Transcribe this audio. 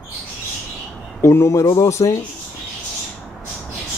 Un número 12.